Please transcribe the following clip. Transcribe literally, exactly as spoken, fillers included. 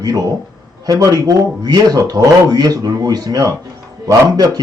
위로 해버리고 위에서 더 위에서 놀고 있으면 완벽히.